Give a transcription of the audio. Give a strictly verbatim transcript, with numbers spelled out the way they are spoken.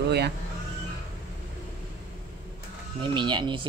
Dulu ya. Ini minyaknya sih.